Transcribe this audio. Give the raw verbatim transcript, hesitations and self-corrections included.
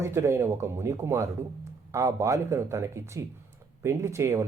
పురోహితుడైన ఒక మునికుమారుడు ఆ బాలికను తనకిచ్చి పెండ్లి చేయవలసి.